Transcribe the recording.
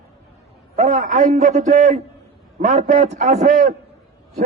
তারা আইনগত যে মারপ্যাচ আছে।